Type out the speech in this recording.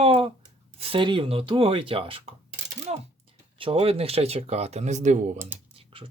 все рівно туго і тяжко. Ну, чого від них ще чекати, не здивований. Якщо